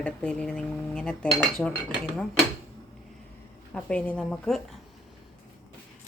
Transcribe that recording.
അടുപ്പയിലിരുന്ന് ഇങ്ങനെ തിളച്ചുകൊണ്ടിരിക്കുന്നു. അപ്പോൾ ഇനി നമുക്ക്